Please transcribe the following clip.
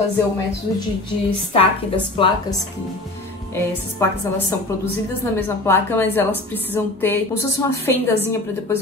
Fazer o método de stacking das placas, que essas placas elas são produzidas na mesma placa, mas elas precisam ter como se fosse uma fendazinha para depois.